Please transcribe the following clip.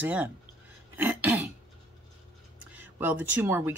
In. Well, the 2 more weeks.